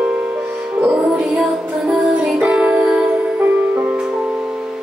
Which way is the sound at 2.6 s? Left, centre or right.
Right.